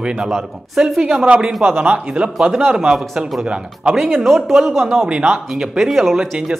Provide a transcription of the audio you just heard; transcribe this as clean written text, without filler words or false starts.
நல்லா இருக்கும். Selfie camera அப்படின்னு பார்த்தோம்னா இதுல 16 மெகா பிக்சல் கொடுக்குறாங்க. அப்படிங்க நோட் 12க்கு வந்தோம் அப்படின்னா இங்க பெரிய அளவுல சேஞ்சஸ்.